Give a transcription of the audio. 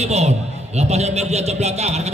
Bon. Lepaskan Merdian ke belakang.